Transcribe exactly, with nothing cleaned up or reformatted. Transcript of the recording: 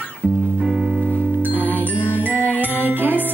Ay, ay, ay, ay, que.